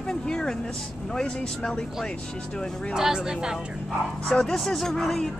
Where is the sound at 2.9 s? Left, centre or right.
Centre.